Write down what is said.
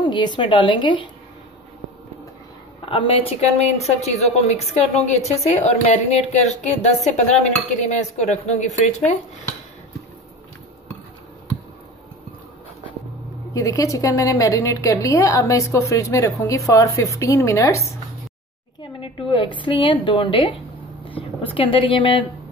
ये इसमें डालेंगे। अब मैं चिकन में इन सब चीज़ों को मिक्स कर लूँगी अच्छे से और मैरिनेट करके 10 से 15 मिनट के लिए मैं इसको रख दूँगी फ्रिज में। ये देखिए चिकन मैंने मैरिनेट कर ली है। अब मैं इसको फ्रिज में रखूँगी फॉर 15 मिनट्स। देखिए मैंने 2 एग्स लिए हैं, 2 अंडे। उसके अंदर ये मैं